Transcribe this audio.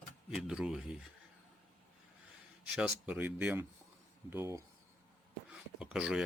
І другий. Зараз перейдемо до, покажу, як.